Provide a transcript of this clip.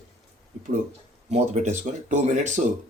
ఇప్పుడు మూత పెట్టేసుకొని 2 మినిట్స్.